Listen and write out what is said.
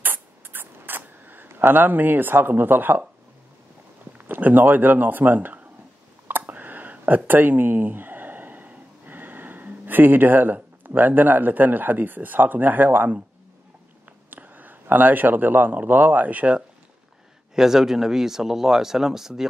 عن عمه إسحاق بن طلحة بن عبيد الله بن عثمان التيمي، فيه جهالة. عندنا علتان للحديث، إسحاق بن يحيى وعمه. عن عائشة رضي الله عنها وأرضاها، وعائشة هي زوج النبي صلى الله عليه وسلم الصديق.